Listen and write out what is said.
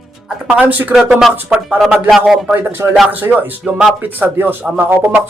At ang pang-anim sikreto, mga support, para maglaho ang pride ng isang lalaki sa iyo is lumapit sa Diyos Ama. Opo, mga.